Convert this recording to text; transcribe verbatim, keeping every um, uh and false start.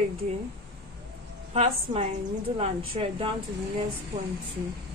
Again, pass my needle and thread down to the next point too.